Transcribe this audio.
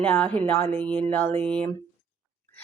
അലിയിൽ അളീം.